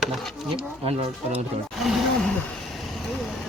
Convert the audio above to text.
ഇനി വേണ്ട, ഓരോന്നെടുത്തോളൂ.